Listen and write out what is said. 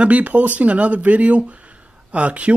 I'll be posting another video, Q.